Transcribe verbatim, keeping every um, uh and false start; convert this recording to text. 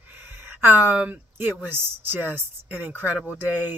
Um, it was just an incredible day.